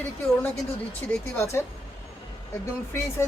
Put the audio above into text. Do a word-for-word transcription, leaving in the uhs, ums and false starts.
একটি ওড়না কিন্তু দিচ্ছি, দেখতেই পাচ্ছেন একদম ফ্রি সাইজ।